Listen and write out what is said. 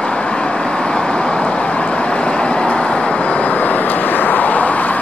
(no speech)